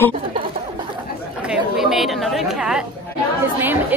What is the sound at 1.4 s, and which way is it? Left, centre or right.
Speech, centre.